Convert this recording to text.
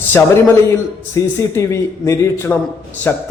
ശബരിമലയിൽ CCTV നിരീക്ഷണം.